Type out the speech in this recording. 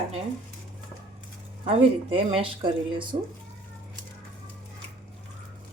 અને આવી રીતે મેશ કરી લેશું.